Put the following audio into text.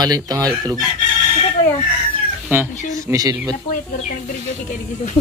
Tanghali, tanghali tulog. Ito, kuya. Ha? Michelle. Michelle, ba't? Napuyat, garo ka nag-video kay dito.